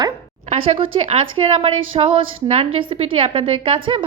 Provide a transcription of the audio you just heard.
আশা করছি আজকের আমার এই সহজ নান রেসিপিটি আপনাদের কাছে।